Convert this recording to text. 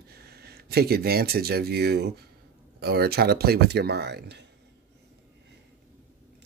take advantage of you or try to play with your mind.